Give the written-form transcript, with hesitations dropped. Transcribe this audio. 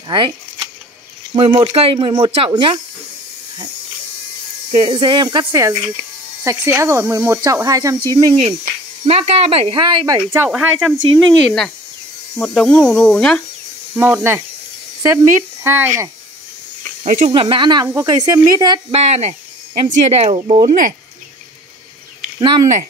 Đấy. 11 cây, 11 chậu nhá. Cái rễ em cắt xẻ sạch sẽ rồi, 11 chậu 290.000. Mã K72 7 chậu 290.000 này. Một đống lù lù nhá. 1 này, xếp mít 2 này. Nói chung là mã nào cũng có cây xếp mít hết. 3 này, em chia đều 4 này, 5 này.